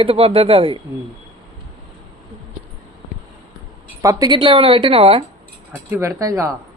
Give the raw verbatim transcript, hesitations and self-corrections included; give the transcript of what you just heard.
రైతు పద్ధతి అది. ఉమ్. పత్తి గిట్ల ఏమైనా పెట్టినావా? పత్తి పెడతాయి ఇక.